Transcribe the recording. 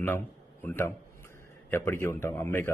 ఉన్నాం, ఉంటాం, ఎప్పటికీ ఉంటాం. అమ్మే కాదు.